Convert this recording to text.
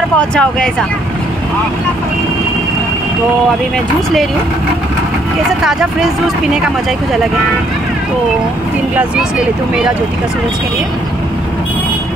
पहुँच जाओगे ऐसा। तो अभी मैं जूस ले रही हूँ, कैसे ताज़ा फ्रेश जूस पीने का मज़ा ही कुछ अलग है। तो 3 ग्लास जूस ले लेती हूँ मेरा, ज्योति का, सूरज के लिए।